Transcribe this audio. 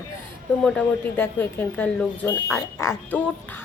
তো মোটামুটি দেখো এখানকার লোকজন, আর এত।